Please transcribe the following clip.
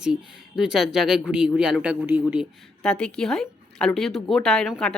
দু চার জায়গায় ঘুরিয়ে ঘুরিয়ে আলুটা ঘুরিয়ে ঘুরিয়ে, তাতে কি হয়, আলুটা যেহেতু গোটা এরকম কাঁটা।